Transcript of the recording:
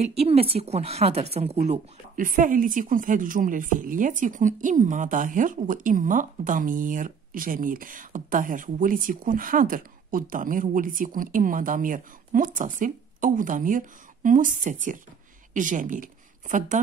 اما تيكون حاضر، تنقولوا الفاعل اللي تيكون في هذه الجملة الفعلية تيكون اما ظاهر واما ضمير. جميل. الظاهر هو اللي تيكون حاضر، والضمير هو اللي تيكون اما ضمير متصل او ضمير مستتر. جميل. فالضمير.